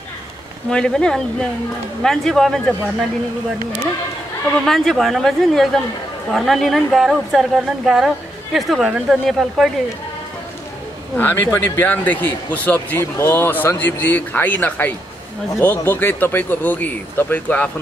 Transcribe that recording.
मैले पनि अनि मान्छे भयो भने चाहिँ भर्ना लिने उ गर्ने होइन, अब मान्छे भएन भने चाहिँ नि एकदम भर्ना लिन पनि गाह्रो, उपचार गर्न पनि गाह्रो। त्यस्तो भयो भने त नेपाल कहिले। हामी पनि बिहानदेखि कुशवजी, म, सञ्जीवजी खाइ नखाई भोक भोकै तपाईँको रोगी, तपाईँको आफ्नो।